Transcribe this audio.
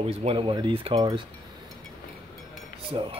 Always wanted one of these cars. So.